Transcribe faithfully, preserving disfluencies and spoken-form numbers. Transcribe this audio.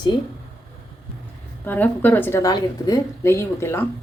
பாருங்கள், குக்கர் வச்சுட்டு தாளிக்கிறதுக்கு நெய் ஊற்றிடலாம்.